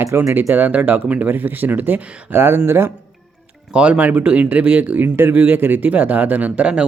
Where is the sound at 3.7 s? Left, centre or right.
Right.